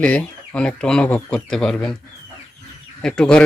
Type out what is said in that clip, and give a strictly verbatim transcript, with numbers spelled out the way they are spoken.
অনেকটা অনুভব করতে পারবেন। একটু ঘরে।